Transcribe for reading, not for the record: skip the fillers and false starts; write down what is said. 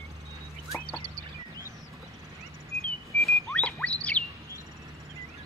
(no speech)